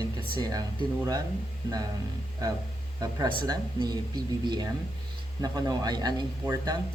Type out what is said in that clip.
Kasi ang tinuran ng president ni PBBM na kuno ay unimportant.